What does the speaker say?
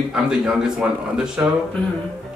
I'm the youngest one on the show.